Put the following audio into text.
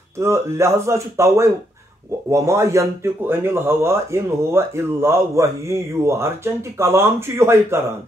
تہٕ لہذا چھُ توے وما ينطق عن الهوى إن هو إلا وحي يوحى۔ ہرچند تہِ کلام چھُ یِہوٚے کران۔